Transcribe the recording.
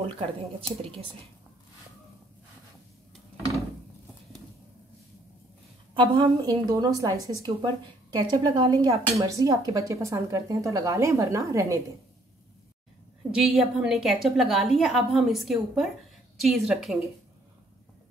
Fold कर देंगे अच्छे तरीके से। अब हम इन दोनों स्लाइसेस के ऊपर केचप लगा लेंगे। आपकी मर्ज़ी, आपके बच्चे पसंद करते हैं तो लगा लें, वरना रहने दें। जी, अब हमने केचप लगा लिया। अब हम इसके ऊपर चीज़ रखेंगे।